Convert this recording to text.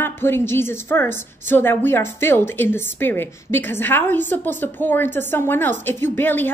Putting Jesus first so that we are filled in the Spirit. Because how are you supposed to pour into someone else if you barely have